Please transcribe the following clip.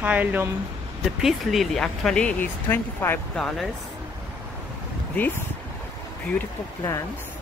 Heirloom, the peace lily actually is $25. These beautiful plants.